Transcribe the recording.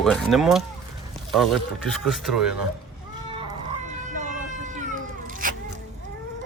Нема, але попіскоструєно.